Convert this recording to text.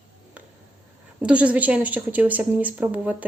Дуже, звичайно, що хотілося б мені спробувати.